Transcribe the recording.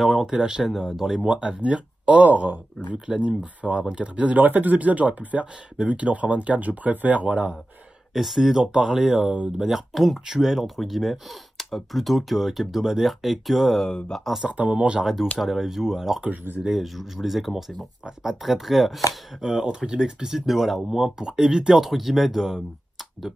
Réorienter la chaîne dans les mois à venir. Or, vu que l'anime fera 24 épisodes, il aurait fait 12 épisodes, j'aurais pu le faire, mais vu qu'il en fera 24, je préfère, voilà, essayer d'en parler de manière ponctuelle, entre guillemets, plutôt qu'hebdomadaire, et que, à un certain moment, j'arrête de vous faire les reviews alors que je vous les ai commencés. Bon, c'est pas très très, entre guillemets, explicite, mais voilà, au moins pour éviter, entre guillemets, de